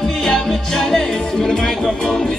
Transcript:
Me have a challenge to the microphone.